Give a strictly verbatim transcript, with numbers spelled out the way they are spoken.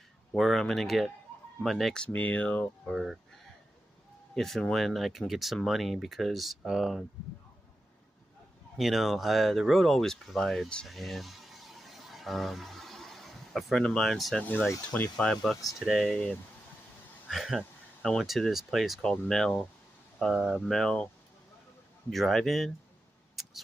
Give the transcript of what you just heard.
where I'm gonna get my next meal, or if and when I can get some money, because, um, you know, I, the road always provides. And, um, a friend of mine sent me like twenty-five bucks today, and I went to this place called Mel, uh, Mel Drive-In. It's